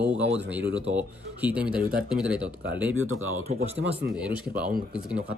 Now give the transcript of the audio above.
動画をですね、いろいろと弾いてみたり歌ってみたりとか、レビューとかを投稿してますんで、よろしければ音楽好きの方